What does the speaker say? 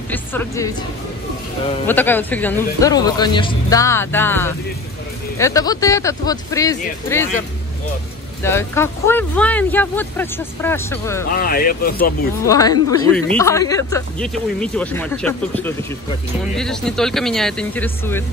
349. Вот такая вот фигня. Ну, здоровый, конечно. Да. Это вот этот вот фрезер. Да, какой wine? Я вот про что спрашиваю. А, это забудь. Wine, блин. Уймите. А это? Дети, уймите вашу мать, сейчас только что это через Катю не Он, видишь, не только меня это интересует.